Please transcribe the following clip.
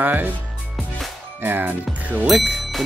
And click the